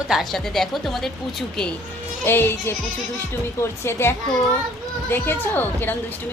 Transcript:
তার সাথে দেখো তোমাদের পুচুকে, এই যে পুচু দুষ্টুমি করছে, দেখো, দেখেছো কিরম দুষ্টুমি।